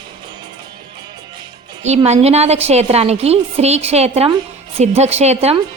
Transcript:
ఈ మంజునాథ క్షేత్రానికి శ్రీక్షేత్రం, సిద్ధక్షేత్రం,